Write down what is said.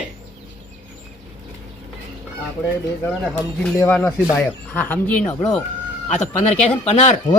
આપણે બે જણાને સમજીને લેવાના છે બાયક. હા, સમજીને હબળો. આ તો 15 કહે છે ને, 15.